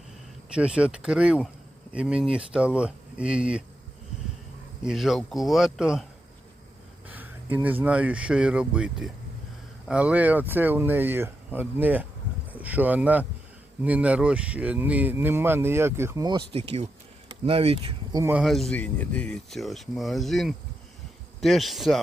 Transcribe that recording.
Щось відкрив, і мені стало її і жалкувато, і не знаю, що і робити. Але оце у неї одне, що вона не нарощує, нема ніяких мостиків навіть у магазині. Дивіться, ось магазин теж саме.